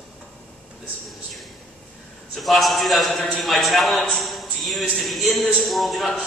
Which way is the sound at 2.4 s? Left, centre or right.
Centre.